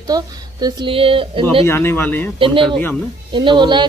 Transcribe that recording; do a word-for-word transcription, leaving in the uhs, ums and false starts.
तो तो इसलिए वो अभी आने वाले हैं, फोन कर दिया हमने। इन्हें बोला है।